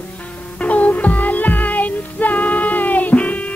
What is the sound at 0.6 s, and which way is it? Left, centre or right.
Music, centre.